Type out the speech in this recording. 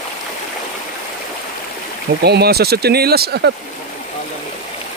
Mukhang umasa sa tsinilas at.